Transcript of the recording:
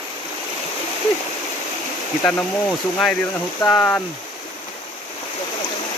Kita nemu sungai di tengah hutan.